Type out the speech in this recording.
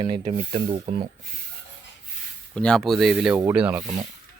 എണീറ്റ് മുറ്റം തൂക്കുന്നു. കുഞ്ഞാപ്പു ഇതിലെ ഓടി നടക്കുന്നു.